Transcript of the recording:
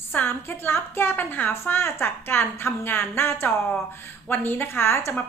3 เคล็ดลับแก้ปัญหาฝ้าจากการทำงานหน้าจอ วันนี้นะคะจะมา